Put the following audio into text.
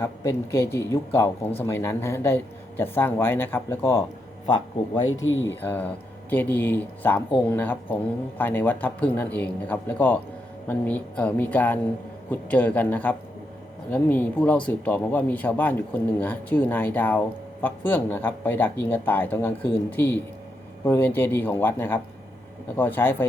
ครับเป็นเกจิยุคเก่าของสมัยนั้นฮะได้จัดสร้างไว้นะครับ แล้วก็ฝากกรุไว้ที่ เจดีย์3องค์นะครับของภายในวัดทับผึ้งนั่นเองนะครับ แล้วก็มันมีการขุดเจอกันนะครับ แล้วมีผู้เล่าสืบต่อมาว่ามีชาวบ้านอยู่คนหนึ่งฮะชื่อนายดาวฟักเฟื่องนะครับ ไปดักยิงกระต่ายตอนกลางคืนที่ บริเวณเจดีย์ของวัดนะครับ แล้วก็ใช้ไฟ